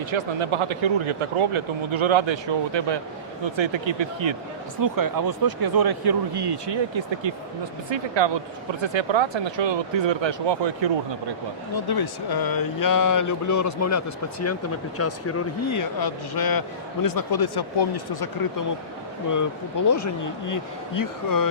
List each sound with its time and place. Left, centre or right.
0.1 s speech: right
4.8 s speech: right
11.7 s speech: left
19.9 s speech: left